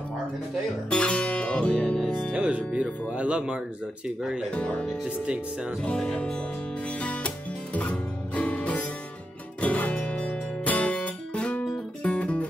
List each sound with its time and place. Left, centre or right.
0.8 s guitar: left
2.3 s speech: centre
6.9 s music: left
10.7 s guitar: left
12.0 s music: left